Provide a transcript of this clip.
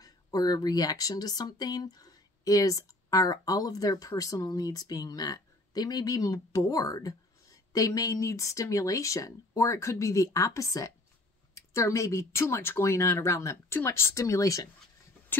or a reaction to something is, are all of their personal needs being met? They may be bored. They may need stimulation, or it could be the opposite. There may be too much going on around them, too much stimulation, too